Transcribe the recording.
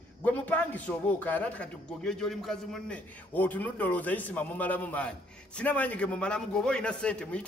Gwe mupangisa oba okaana kati gwe gyoli mukazi munne otunudde olowooza Isima mumalamu maanyi. Sina maanyi ge mumalamu, gwe oba olina ssente muyite.